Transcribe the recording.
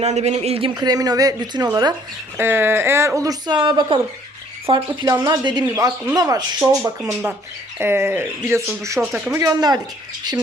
Genelde benim ilgim Cremino ve Lutino'lara. Eğer olursa bakalım. Farklı planlar dediğim gibi aklımda var. Şov bakımından. Biliyorsunuz bu şov takımı gönderdik. Şimdi